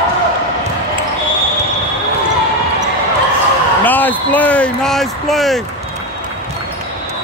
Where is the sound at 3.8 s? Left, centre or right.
Centre.